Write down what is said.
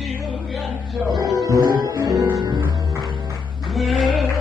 You got joy.